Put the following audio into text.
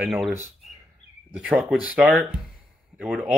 I noticed the truck would start, it would